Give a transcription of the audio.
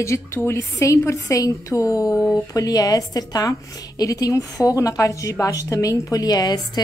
De tule, 100% poliéster, tá? Ele tem um forro na parte de baixo também em poliéster.